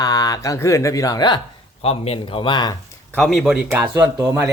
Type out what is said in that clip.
กลางคืนเด้อพี่น้องเด้อคอมเมนต์เข้ามา เขามีบริการส่วนตัวมาแล้ว